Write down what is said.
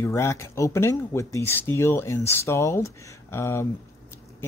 Rack opening with the steel installed.